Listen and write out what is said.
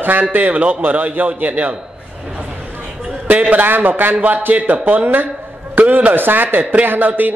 ឋានទេវលោក100យោជន៍ញាតិញោម។ ទេពតាមកកាន់វត្តចេតពុនណា គឺដោយសារតែព្រះនៅទី